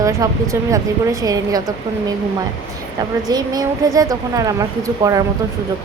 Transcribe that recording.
সব কিছু আমি তাড়াতাড়ি করে সেরে নিই যতক্ষণ মেয়ে ঘুমায়। তারপরে যেই মেয়ে উঠে যায় তখন আর আমার কিছু করার মতন সুযোগ।